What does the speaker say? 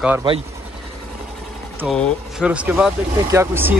Car भाई। तो फिर उसके बाद देखते हैं क्या कुछ सीन।